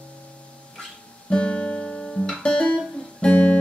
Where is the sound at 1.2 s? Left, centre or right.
Left.